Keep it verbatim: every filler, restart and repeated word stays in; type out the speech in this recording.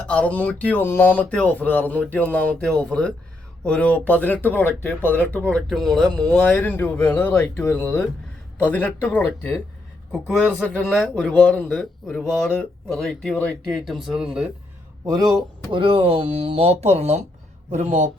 അറുന്നൂറ്റി ഒന്നാമത്തെ ഓഫർ, അറുന്നൂറ്റി ഒന്നാമത്തെ ഓഫർ. ഒരു പതിനെട്ട് പ്രൊഡക്റ്റ്, പതിനെട്ട് പ്രൊഡക്റ്റും കൂടെ മൂവായിരം രൂപയാണ് റേറ്റ് വരുന്നത്. പതിനെട്ട് product. Cook wear set തന്നെ ഒരുപാടുണ്ട്. ഒരുപാട് വെറൈറ്റി വെറൈറ്റി ഐറ്റംസുകളുണ്ട്. ഒരു ഒരു മോപ്പൊരെണ്ണം, ഒരു മോപ്പ്.